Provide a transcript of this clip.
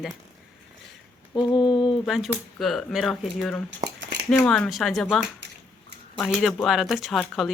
Oo, ben çok merak ediyorum. Ne varmış acaba? Vahide bu arada çarkalıyor.